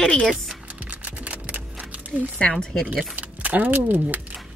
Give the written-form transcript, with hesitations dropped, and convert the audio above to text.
Hideous. He sounds hideous. Oh.